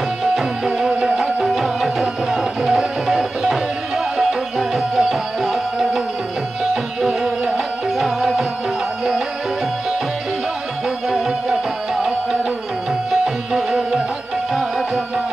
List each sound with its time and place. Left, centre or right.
0.7 s music: centre
1.1 s tabla: centre
4.2 s music: centre
11.1 s music: centre